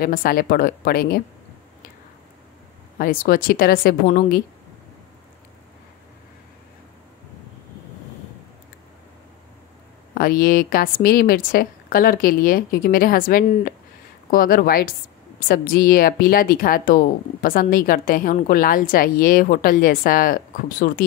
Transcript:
मसाले पड़ेंगे और इसको अच्छी तरह से भूनूंगी। और ये काश्मीरी मिर्च है कलर के लिए, क्योंकि मेरे हस्बैंड को अगर वाइट सब्जी या पीला दिखा तो पसंद नहीं करते हैं, उनको लाल चाहिए, होटल जैसा खूबसूरती।